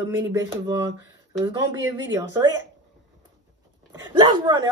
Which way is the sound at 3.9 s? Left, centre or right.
Centre.